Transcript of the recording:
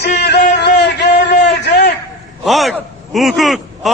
İşçilerle gelecek. Hak, hukuk.